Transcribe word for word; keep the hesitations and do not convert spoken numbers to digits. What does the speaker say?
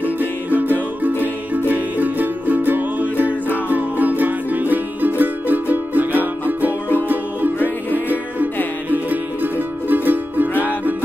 Named Cocaine Katie who embroiders on my jeans. I got my poor old gray-haired daddy driving.